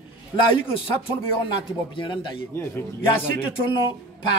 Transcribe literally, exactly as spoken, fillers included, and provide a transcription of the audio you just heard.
La a yik n sã tõnd beoog n na n tɩ bao bẽer n da ye. Yaa sɩd tɩ tõnd.